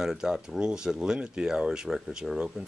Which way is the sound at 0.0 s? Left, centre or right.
Centre.